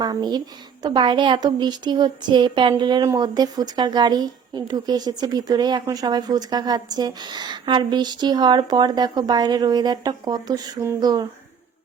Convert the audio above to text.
মামির। তো বাইরে এত বৃষ্টি হচ্ছে, প্যান্ডেলের মধ্যে ফুচকার গাড়ি ঢুকে এসেছে ভিতরে, এখন সবাই ফুচকা খাচ্ছে। আর বৃষ্টি হওয়ার পর দেখো বাইরের ওয়েদারটা কত সুন্দর।